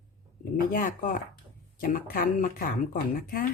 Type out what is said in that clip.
เดี๋ยวแม่ย่าก็ จะมาคั้นมะขามก่อนนะคะ